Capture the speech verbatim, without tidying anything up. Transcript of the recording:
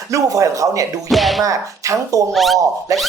รูปโปรไฟล์ของเขาเนี่ยดูแย่มาก ทั้งตัวงอและ